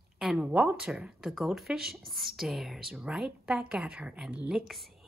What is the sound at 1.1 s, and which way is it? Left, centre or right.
A woman's voice, centre.